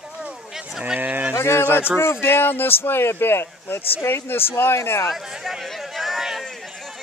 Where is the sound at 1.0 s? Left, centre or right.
Right.